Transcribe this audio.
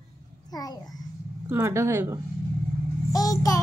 ମାଡ଼ ଖାଇବ।